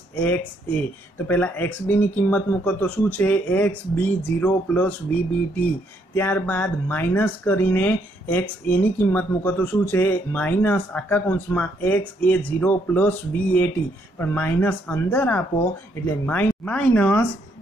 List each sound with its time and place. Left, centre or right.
0.1 s speech: centre
6.1 s speech: centre